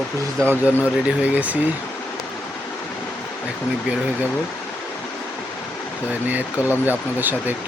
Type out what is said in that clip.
অফিসে যাওয়ার জন্য রেডি হয়ে গেছি, এখনই বের হয়ে যাব। তো নিয়ত করলাম যে আপনাদের সাথে একটু।